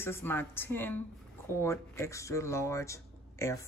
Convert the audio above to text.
This is my 10-quart extra large air.